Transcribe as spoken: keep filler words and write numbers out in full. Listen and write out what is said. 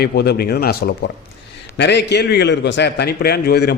போகுது அப்படிங்கிறத நான் சொல்ல போகிறேன். நிறைய கேள்விகள் இருக்கும் சார், தனிப்படையான ஜோதிடம்.